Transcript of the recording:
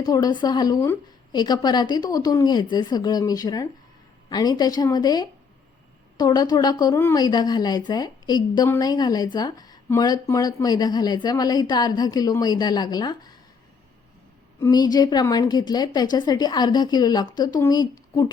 थोडंसं हलवून एका परातीत ओतून घ्यायचं आहे सगळं मिश्रण आणि त्याच्यामध्ये थोडा थोडा करून मैदा घालायचा आहे, एकदम नाही घालायचा, मळत मळत मैदा घालायचा आहे. मला इथं अर्धा किलो मैदा लागला. मी जे प्रमाण घेतलं आहे त्याच्यासाठी अर्धा किलो लागतं. तुम्ही कुठल्या